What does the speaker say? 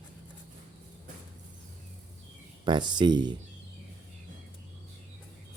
84